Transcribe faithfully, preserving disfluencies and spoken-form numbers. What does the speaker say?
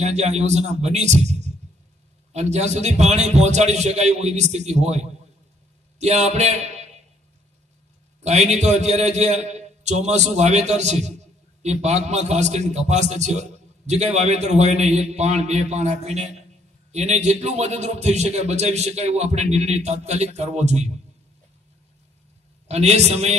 જ્યાં જ્યાં યોજના બની છે અને જ્યાં સુધી પાણી પહોંચાડી શકાય એવી સ્થિતિ હોય ત્યાં આપણે કાંઈ નહીં તો અત્યારે જે ચોમાસું વાવેતર છે એ પાકમાં ખાસ કરીને કપાસ છે, જે કઈ વાવેતર હોય એને એક પાણ બે પાણ આપીને એને જેટલું મદદરૂપ થઈ શકાય, બચાવી શકાય એવું આપણે નિર્ણય તાત્કાલિક કરવો જોઈએ. અને એ સમયે.